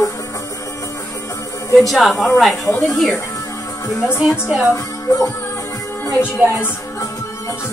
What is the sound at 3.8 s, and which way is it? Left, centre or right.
Speech, left.